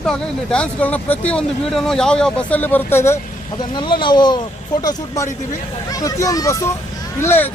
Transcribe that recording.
ಇಲ್ಲಿ ಡ್ಯಾನ್ಸ್ಗಳನ್ನ ಪ್ರತಿಯೊಂದು ವೀಡಿಯೋನು ಯಾವ ಯಾವ ಬಸ್ಸಲ್ಲಿ ಬರ್ತಾ ಇದೆ, ಅದನ್ನೆಲ್ಲ ನಾವು ಫೋಟೋ ಶೂಟ್ ಮಾಡಿದ್ದೀವಿ. ಪ್ರತಿಯೊಂದು ಬಸ್ಸು ಇಲ್ಲೇ ಇದೆ.